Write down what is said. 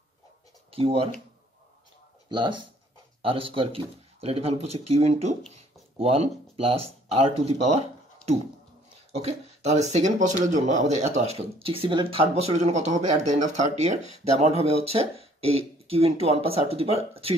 Q R plus R square Q। তাহলে এটা value হচ্ছে Q into one plus R to the power two, okay? তাহলে second বছরের জন্য আমাদের এত আসলো। ঠিক সিমিলার থার্ড বছরের জন্য কত হবে? At the end of third year the amount হবে হচ্ছে এই Q into one plus R to the power three।